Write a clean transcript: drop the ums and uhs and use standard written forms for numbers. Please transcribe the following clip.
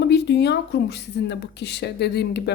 Bir dünya kurmuş sizinle bu kişi dediğim gibi.